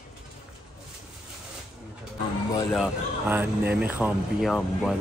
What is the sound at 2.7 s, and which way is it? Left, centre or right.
Speech, centre.